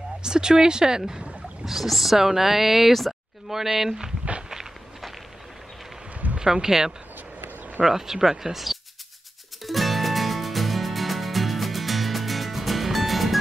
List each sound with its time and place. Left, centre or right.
0.2 s speech: centre
1.7 s speech: centre
4.2 s walk: right
6.4 s speech: centre
9.7 s music: centre